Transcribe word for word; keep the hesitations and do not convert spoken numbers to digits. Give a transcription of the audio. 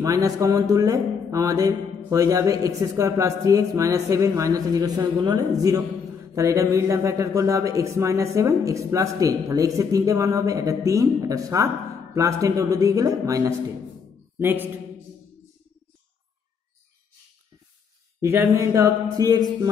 Minus common তুললে আমাদের হয়ে যাবে x square plus three x minus seven, minus জিরোর সঙ্গে গুণ হলে জিরো। তাহলে এটা middle term factor করলে হবে x minus seven x plus ten। তাহলে এক্সের তিনটে মান হবে, একটা তিন, একটা সাত, প্লাস টেনটা উল্টো দিয়ে গেলে minus ten. Next, determinant of three x.